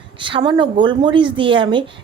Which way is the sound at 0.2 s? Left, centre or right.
Right.